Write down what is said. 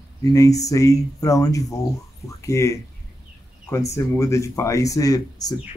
E nem sei para onde vou, porque quando você muda de país, você